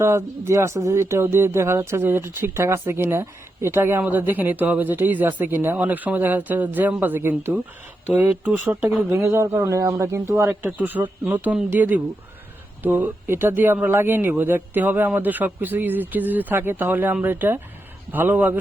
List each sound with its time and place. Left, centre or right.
0.0 s speech: right
9.0 s speech: right
10.8 s speech: right